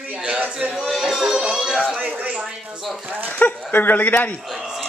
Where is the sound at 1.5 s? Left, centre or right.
Centre.